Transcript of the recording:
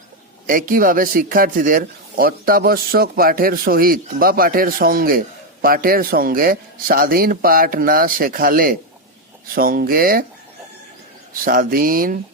একইভাবে শিক্ষার্থীদের অত্যাবশ্যক পাঠের সহিত বা পাঠের সঙ্গে স্বাধীন পাঠ না শেখালে, সঙ্গে স্বাধীন।